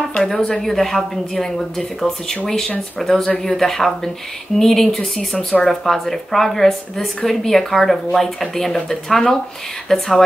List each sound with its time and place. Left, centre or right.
0.3 s a woman's voice: centre
5.3 s speech: centre
5.7 s a woman's voice: centre